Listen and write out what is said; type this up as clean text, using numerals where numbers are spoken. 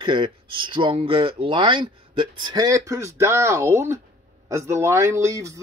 Stronger line that tapers down as the line leaves.